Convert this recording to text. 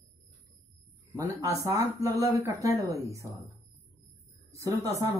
माने आसान लगल कि कठिनाई लगल ई सवाल? सुने में तो आसान।